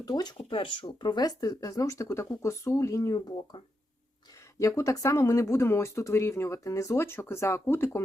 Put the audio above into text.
Точку першу провести, знову ж таки, таку косу лінію бока, яку так само ми не будемо ось тут вирівнювати низочок за кутиком.